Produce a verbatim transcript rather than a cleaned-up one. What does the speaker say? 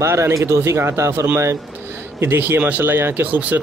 बार आने की तौफीक अता फ़रमाए। ये देखिए माशाअल्लाह यहाँ के खूबसूरत।